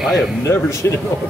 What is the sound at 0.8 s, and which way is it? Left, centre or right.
Speech, left.